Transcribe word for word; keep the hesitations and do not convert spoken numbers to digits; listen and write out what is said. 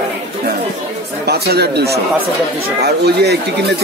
হ্যাঁ, পাঁচ হাজার দুইশো। পাঁচ হাজার দুইশো। আর ওই যে একটি কিনলে।